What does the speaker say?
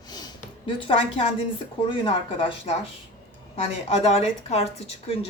Lütfen kendinizi koruyun arkadaşlar. Hani adalet kartı çıkınca.